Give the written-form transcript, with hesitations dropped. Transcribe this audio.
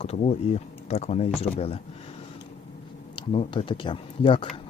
Кутову, і так вони і зробили. Ну, то й таке. Як